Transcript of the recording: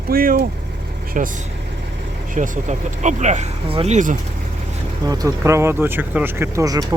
Сейчас вот так вот, опля, залізу. Вот тут проводочек трошки тоже.